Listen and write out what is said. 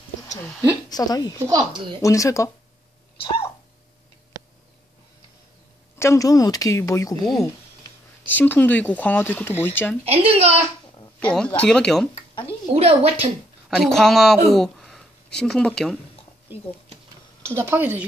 응? 싸다이. 그거 그게? 오늘 살까? 짱 좋으면 어떻게 뭐 이거 뭐 신풍도 있고 광화도 있고 또 뭐 있지 않? 엔든가. 또 두 개밖에 없? 아니. 오래 웨튼. 아니 광화하고 신풍밖에 없. 이거. 둘 다 파괴되지.